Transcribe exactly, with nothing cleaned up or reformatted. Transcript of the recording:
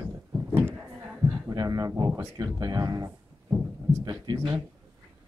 Kuriame buvo paskirta jam ekspertizė.